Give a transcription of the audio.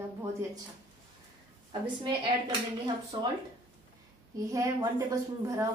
बहुत ही अच्छा। अब इसमें ऐड कर देंगे हम सॉल्ट। ये है 1 टेबलस्पून भरा।